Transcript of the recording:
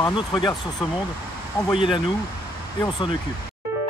Un autre regard sur ce monde, envoyez-la nous et on s'en occupe.